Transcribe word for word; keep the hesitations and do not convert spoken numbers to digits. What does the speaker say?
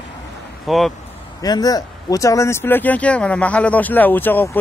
Xo'p, endi o'choqlar nechi pul ekan aka? Mana mahalladoshlar o'choq olib.